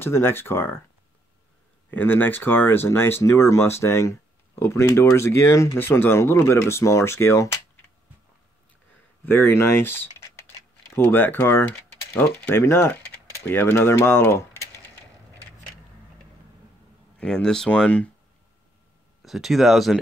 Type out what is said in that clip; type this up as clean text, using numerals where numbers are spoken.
To the next car. And the next car is a nice newer Mustang. Opening doors again. This one's on a little bit of a smaller scale. Very nice. Pull back car. Oh, maybe not. We have another model. And this one is a 2000.